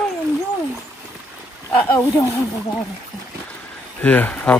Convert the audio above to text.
Enjoy. Uh-oh, we don't have the water. Yeah, I'll